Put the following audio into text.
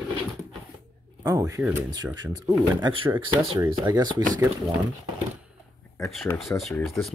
Oh, here are the instructions. Ooh, and extra accessories. I guess we skipped one. Extra accessories. This